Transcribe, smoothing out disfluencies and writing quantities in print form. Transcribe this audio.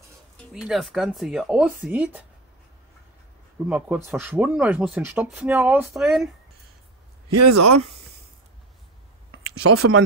Wie das Ganze hier aussieht. Ich bin mal kurz verschwunden, weil ich muss den Stopfen hier rausdrehen. Hier ist er. Ich hoffe, man